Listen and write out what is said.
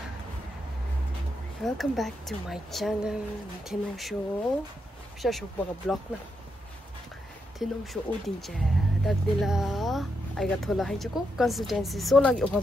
Welcome back to my channel. Thinong sho sha shok ba vlog na. Thinong sho udin che dak dila aiga thola hai chiko consultancy sola gi.